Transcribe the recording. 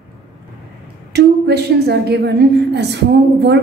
Two questions are given as homework.